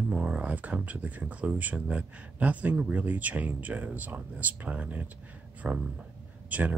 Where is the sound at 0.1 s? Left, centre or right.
Centre.